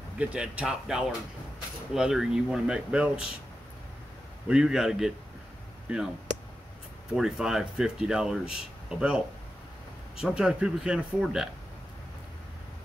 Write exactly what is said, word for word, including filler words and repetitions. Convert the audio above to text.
Get that top dollar leather and you wanna make belts, well, you gotta get, you know, forty-five, fifty dollars a belt. Sometimes people can't afford that.